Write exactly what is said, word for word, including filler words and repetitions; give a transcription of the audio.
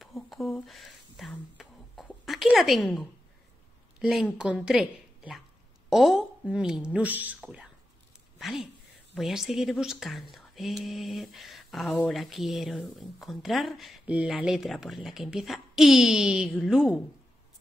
Tampoco, tampoco. Aquí la tengo. La encontré. La O minúscula. ¿Vale? Voy a seguir buscando. A ver, ahora quiero encontrar la letra por la que empieza iglú.